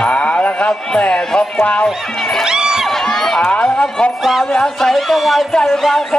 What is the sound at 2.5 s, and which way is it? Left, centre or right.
Crowd, centre.